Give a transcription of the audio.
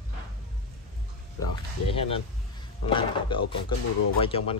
Rồi vậy ha anh. Ông anh còn cái muro quay cho ông anh.